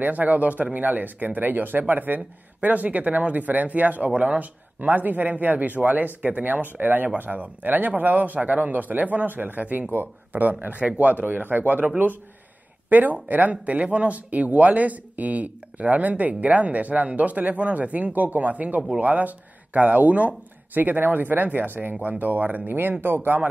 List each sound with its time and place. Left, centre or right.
0.0 s speech: right
10.8 s speech: right
12.9 s speech: right